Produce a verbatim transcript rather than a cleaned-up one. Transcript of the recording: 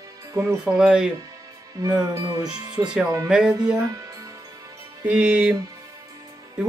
Como eu falei no, nos social media. E.